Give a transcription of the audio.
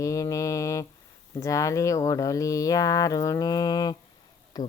झाली ओढली या ऋणे. तू.